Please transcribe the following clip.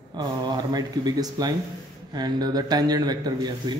Hermite cubic spline, and the tangent vector we have seen.